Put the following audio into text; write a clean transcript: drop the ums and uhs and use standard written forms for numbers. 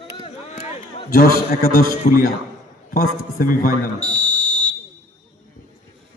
যশ একাদশ Phulia, first semifinal.